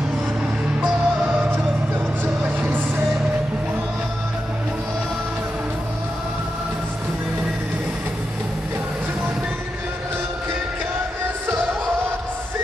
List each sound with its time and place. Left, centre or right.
0.7 s music: right